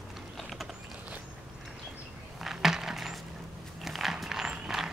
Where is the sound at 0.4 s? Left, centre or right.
Centre.